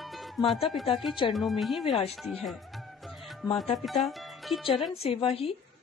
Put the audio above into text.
माता पिता के चरणों में ही विराजती है। माता पिता की चरण सेवा ही।